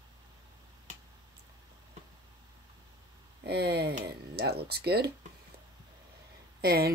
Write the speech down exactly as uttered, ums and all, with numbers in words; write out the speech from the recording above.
And that looks good. And